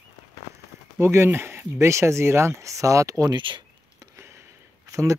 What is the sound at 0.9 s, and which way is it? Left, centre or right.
Speech, right.